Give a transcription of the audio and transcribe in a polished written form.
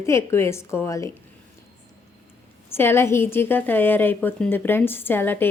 ఎక్కువ వేసుకోవాలి. చాలా ఈజీగా తయారైపోతుంది ఫ్రెండ్స్. చాలా.